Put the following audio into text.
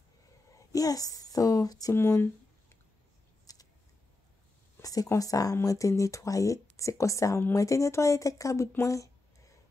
Yes, so, timoun, se konsa mwen te netwaye, se konsa mwen te netwaye tèt kabrit mwen.